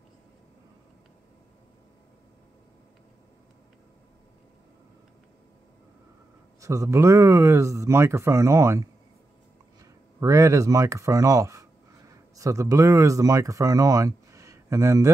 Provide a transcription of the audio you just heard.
So the blue is the microphone on, red is microphone off. So the blue is the microphone on, and then